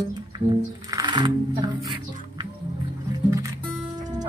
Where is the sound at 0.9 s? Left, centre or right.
Centre.